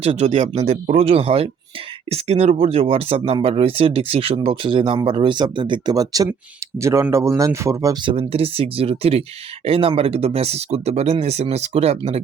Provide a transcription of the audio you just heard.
যদি আপনাদের প্রয়োজন হয়, স্ক্রিনের উপর যে হোয়াটসঅ্যাপ নাম্বার রয়েছে, ডিসক্রিপশন বক্সে যে নাম্বার রয়েছে আপনি দেখতে পাচ্ছেন 01994573603, এই নাম্বারে কিন্তু মেসেজ করতে পারেন, SMS করে আপনারা।